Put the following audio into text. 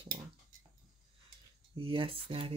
Yes, that